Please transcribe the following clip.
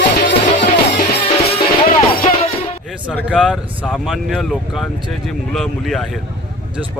हे सरकार सामान्य लोकांचे जे मुलं मुली आहेत, जे.